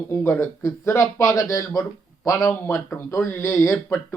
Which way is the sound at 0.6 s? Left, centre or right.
Left.